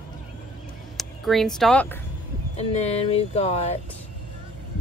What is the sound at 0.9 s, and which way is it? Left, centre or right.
Speech, centre.